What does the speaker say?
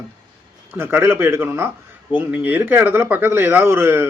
நான் கடையில் போய் எடுக்கணும்னா நீங்கள் இருக்க இடத்துல பக்கத்தில் ஏதாவது ஒரு